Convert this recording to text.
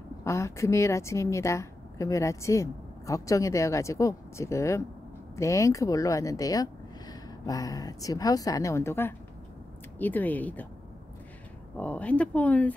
아, 금요일 아침입니다. 금요일 아침 걱정이 되어가지고 지금 냉크 몰러 왔는데요. 와, 지금 하우스 안에 온도가 2도예요, 2도. 핸드폰.